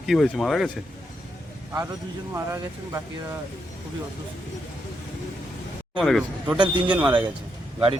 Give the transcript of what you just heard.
কি হয়েছে, মারা গেছে? আরও দুজন মারা গেছেন, বাকিরা খুবই অসুস্থ। মারা গেছে। টোটাল তিনজন মারা গেছে গাড়ি।